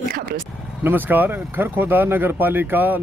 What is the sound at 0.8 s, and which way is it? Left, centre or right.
Speech, right.